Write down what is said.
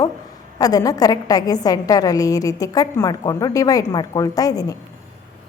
ಅದನ್ನು ಕರೆಕ್ಟಾಗಿ ಸೆಂಟರಲ್ಲಿ ಈ ರೀತಿ ಕಟ್ ಮಾಡಿಕೊಂಡು ಡಿವೈಡ್ ಮಾಡ್ಕೊಳ್ತಾ ಇದ್ದೀನಿ.